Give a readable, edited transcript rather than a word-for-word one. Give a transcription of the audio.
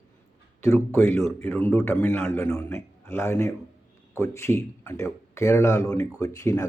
తిరుక్కోయిలూరు ఈ రెండు తమిళనాడులోనే ఉన్నాయి. అలాగనే కొచ్చి అంటే కేరళలోని కొచ్చి.